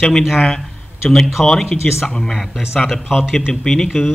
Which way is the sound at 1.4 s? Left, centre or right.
Centre.